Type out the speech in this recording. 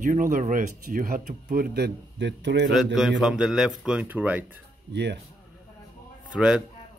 You know the rest. You have to put the thread on the needle. Thread going from the left going to right. Yeah. Thread.